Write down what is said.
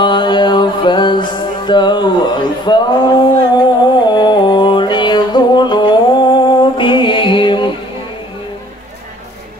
فاستغفروا لذنوبهم.